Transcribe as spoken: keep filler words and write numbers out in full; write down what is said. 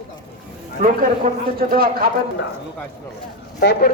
লোকের কোন কিছু দেওয়া খাবেন না। অপর।